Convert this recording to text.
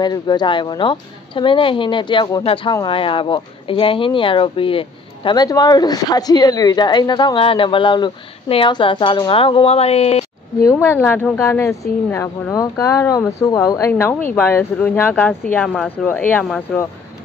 လို့ပြောကြရဲပေါ့နော်။ထမင်းနဲ့ဟင်းနဲ့တယောက်ကို2500ပေါ့။အရန်ဟင်းနေရတော့ပေးတယ်။ဒါပေမဲ့ကျမတို့လူစားကြည့်တဲ့လူတွေကြအဲ့2500နဲ့မလောက်လို့နှစ်ယောက်စာစားလို့9000ကုန်ပါပါတယ်။ညူမန်လာထွန်းကားနဲ့စီးနေတာပေါ့နော်။ကားကတော့မစိုးပါဘူး။အဲ့နောက်မိပါတယ်ဆိုလို့ညကားစီးရမှာဆိုတော့အဲ့ရမှာဆိုတော့။